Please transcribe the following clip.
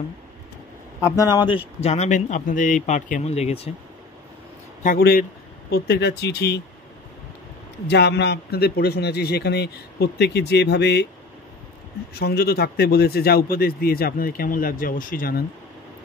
আপনারা আমাদের জানাবেন আপনাদের এই পাঠ কেমন লেগেছে। ঠাকুরের প্রত্যেকটা চিঠি যা আমরা আপনাদের পড়ে শোনাচ্ছি, সেখানে প্রত্যেকে যেভাবে সংযত থাকতে বলেছে, যা উপদেশ দিয়েছে, আপনাদের কেমন লাগছে অবশ্যই জানান।